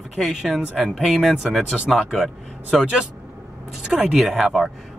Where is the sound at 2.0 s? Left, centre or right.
Centre.